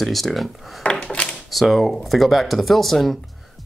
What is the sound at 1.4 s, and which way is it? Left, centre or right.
Speech, centre.